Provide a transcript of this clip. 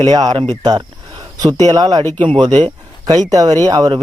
ஆரம்பித்தார். சுத்தியலால் அடிக்கும்போது கை தவறி அவர்.